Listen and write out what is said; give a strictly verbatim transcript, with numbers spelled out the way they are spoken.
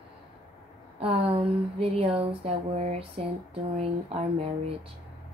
um, videos that were sent during our marriage.